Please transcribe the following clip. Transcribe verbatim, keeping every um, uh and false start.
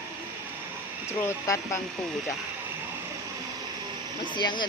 โลตัสบางปูจ้ะ มาเสียเงิน